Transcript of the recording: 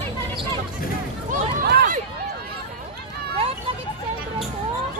Ref, nag-extend ko.